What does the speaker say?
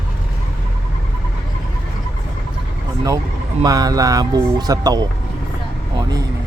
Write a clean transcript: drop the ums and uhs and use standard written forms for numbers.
นกมาลาบูสโตก อ๋อ นี่